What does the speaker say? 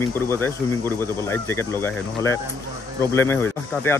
কৰিব যায়, চুইমিং কৰিব যাব, লাইফ জেকেট লগাইহে, নহ'লে প্ৰব্লেমে হৈ যায়। তাতে।